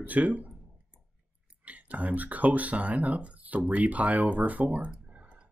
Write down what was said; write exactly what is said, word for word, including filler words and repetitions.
two times cosine of three pi over four.